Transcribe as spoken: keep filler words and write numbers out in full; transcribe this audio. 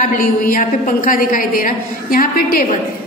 ली हुई, यहाँ पे पंखा दिखाई दे रहा है, यहाँ पे टेबल।